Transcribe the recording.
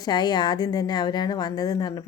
ഷായി ആദ്യം തന്നെ അവരാണ് വന്നതെന്ന് പറഞ്ഞു.